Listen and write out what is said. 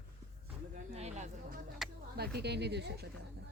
नाही लागत. बाकी काही नाही देऊ शकत आपण.